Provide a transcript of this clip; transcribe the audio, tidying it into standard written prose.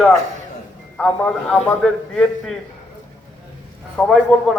আমাদের বিএনপি সবাই বলবো না।